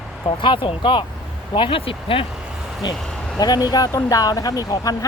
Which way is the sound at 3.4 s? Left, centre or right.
Left.